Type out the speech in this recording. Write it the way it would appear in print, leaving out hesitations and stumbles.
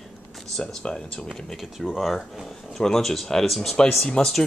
satisfied until we can make it through our lunches. I added some spicy mustard.